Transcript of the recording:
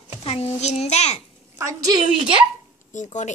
반지인데 반지예요 이게? 이거를.